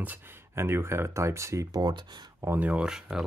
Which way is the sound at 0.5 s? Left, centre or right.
Right.